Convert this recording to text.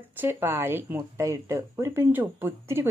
കുറച്ച് പാലിൽ മുട്ടയിട്ട് ഒരു പിഞ്ച് ഉപ്പ്, ഇത്തിരി.